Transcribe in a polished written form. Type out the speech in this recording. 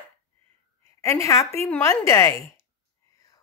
And happy Monday.